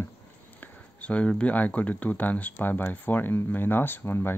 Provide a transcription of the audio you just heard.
So it will be I equal to 2 times pi by 4 in minus 1 by